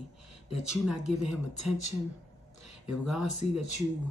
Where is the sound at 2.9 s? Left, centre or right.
Centre.